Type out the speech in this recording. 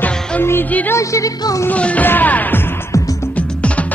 আমি যে রসের কমলা।